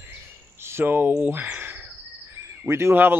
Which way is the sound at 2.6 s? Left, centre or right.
Right.